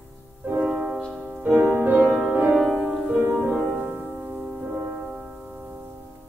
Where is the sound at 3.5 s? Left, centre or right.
Centre.